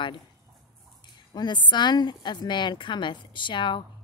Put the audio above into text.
When the Son of Man cometh, shall